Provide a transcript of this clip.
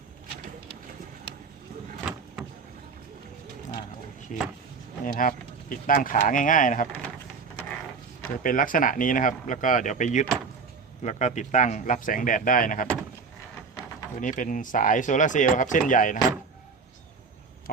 โอเค นี่นะครับติดตั้งขาง่าย ๆนะครับ จะเป็นลักษณะนี้นะครับ แล้วก็เดี๋ยวไปยึด แล้วก็ติดตั้งรับแสงแดดได้นะครับ ตัวนี้เป็นสายโซลาร์เซลล์ครับเส้นใหญ่นะครับ